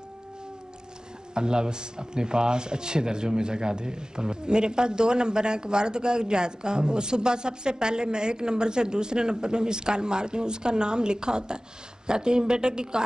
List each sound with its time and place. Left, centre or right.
1.3 s speech: right